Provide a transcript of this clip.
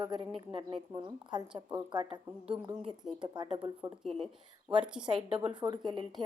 वगैरे निघणार नाहीत म्हणून खालच्या काटाकून दुमडून घेतले. इथं पहा, डबल फोल्ड केले. वरची side double fold केलेली.